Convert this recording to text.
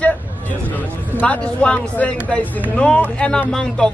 That is why I'm saying there is no any amount of.